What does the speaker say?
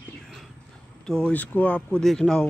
तो इसको आपको देखना होगा।